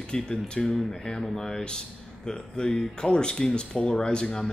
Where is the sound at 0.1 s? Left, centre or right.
Centre.